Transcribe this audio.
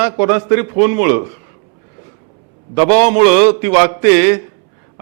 कोणाच तरी फोनमुळं, दबावामुळं ती वागते.